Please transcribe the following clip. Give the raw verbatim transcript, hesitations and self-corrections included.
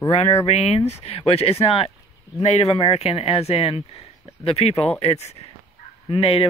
Runner beans, which it's not Native American as in the people, it's Native.